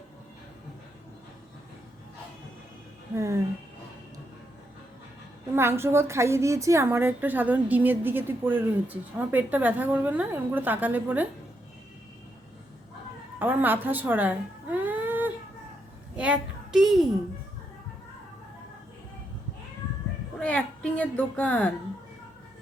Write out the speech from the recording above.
হ্যাঁ, মাংস ভাত খাইয়ে দিয়েছি, আমার একটা সাধারণ ডিমের দিকে তুই পড়ে রয়েছিস। আমার পেটটা ব্যথা করবে না এরকম করে তাকালে পরে? আবার মাথা সরায়। অ্যাক্টিং, পুরো অ্যাক্টিংয়ের দোকান।